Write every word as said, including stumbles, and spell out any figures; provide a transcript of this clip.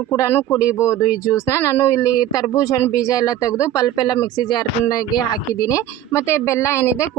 ಕೂಡ ಕುಡಿಬೋದು ಈ ಜ್ಯೂಸನ್ನ. ನಾನು ಇಲ್ಲಿ ತರ್ಬೂಜ್ ಹಣ್ಣು ಬೀಜ ಎಲ್ಲ ತೆಗೆದು ಪಲ್ಪೆಲ್ಲ ಮಿಕ್ಸಿ ಜಾರ್ನಾಗೆ ಹಾಕಿದ್ದೀನಿ. ಮತ್ತು ಬೆಲ್ಲ ಏನಿದೆ.